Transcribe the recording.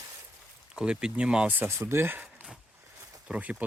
Коли піднімався сюди, трохи.